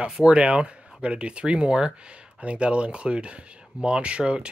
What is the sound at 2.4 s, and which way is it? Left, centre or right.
Speech, right.